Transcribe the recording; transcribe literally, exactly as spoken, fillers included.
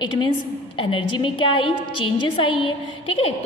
It means energy में क्या आई, changes आई है, ठीक है।